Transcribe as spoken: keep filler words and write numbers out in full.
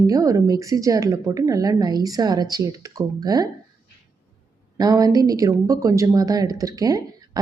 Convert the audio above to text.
நீங்கள் ஒரு மிக்ஸி ஜாரில் போட்டு நல்லா நைஸாக அரைச்சி எடுத்துக்கோங்க. நான் வந்து இன்றைக்கி ரொம்ப கொஞ்சமாக தான் எடுத்திருக்கேன்.